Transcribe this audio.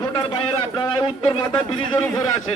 Voter ভাইয়েরা, আপনারা উত্তর মাথা ব্রিজের উপরে আসেন।